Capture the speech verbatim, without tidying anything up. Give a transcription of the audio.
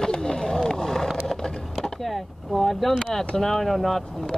Okay, well, I've done that, so now I know not to do that.